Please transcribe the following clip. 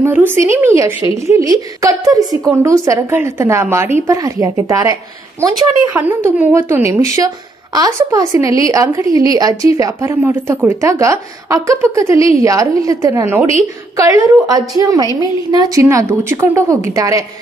ಸಿನಿಮೀಯ ಶೈಲಿಯಲ್ಲಿ ಕತ್ತರಿಸಿಕೊಂಡು ಸರಗಳ್ಳತನ ಮಾಡಿ ಪರಾರಿಯಾಗಿದ್ದಾರೆ. ಮುಂಜಾನೆ 11:30 ಆಸುಪಾಸಿನಲ್ಲಿ ಅಂಗಡಿಯಲ್ಲಿ ಅಜ್ಜಿ ವ್ಯಾಪಾರ ಮಾಡುತ್ತಾ ಕುಳಿತಾಗ ಅಕ್ಕಪಕ್ಕದಲ್ಲಿ ಯಾರೂ ಇಲ್ಲದನ್ನ ನೋಡಿ ಕಳ್ಳರು ಅಜ್ಜಿಯ ಮೈಮೇಲಿನ ಚಿನ್ನ ದೋಚಿಕೊಂಡು ಹೋಗಿದ್ದಾರೆ.